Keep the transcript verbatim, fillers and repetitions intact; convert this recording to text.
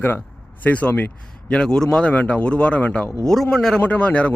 இருக்கிறான். சரி சுவாமி, எனக்கு ஒரு மாதம் வேண்டாம், ஒரு வாரம் வேண்டாம், ஒரு மணி நேரம் மட்டுமா நேரம்.